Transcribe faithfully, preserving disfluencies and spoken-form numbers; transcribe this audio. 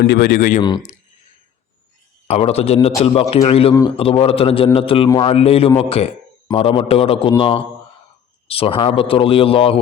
വേണ്ടി വരികയും അവിടുത്തെ ജന്നത്തുൽ ബഖീഇലും അതുപോലെ തന്നെ ജന്നത്തുൽ മുഅല്ലയിലുമൊക്കെ മറമിട്ട് കിടക്കുന്ന സ്വഹാബത്ത് റളിയല്ലാഹു.